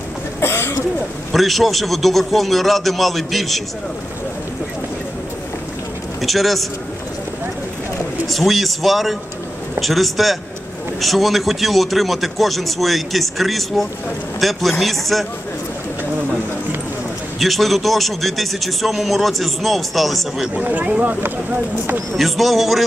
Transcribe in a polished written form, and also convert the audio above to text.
Прийшовши до Верховної Ради, мали більшість. І через свої свари, через те, що вони хотіли отримати кожен своє якесь крісло, тепле місце, дійшли до того, що в 2007 році знов сталися вибори. І знов говорили.